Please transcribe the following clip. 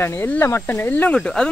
എല്ലാം മട്ടൻ എല്ലാം കിട്ടും. അത്.